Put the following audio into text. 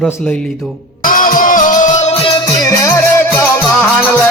લઈ લીધો. ધીરે રે કમાન.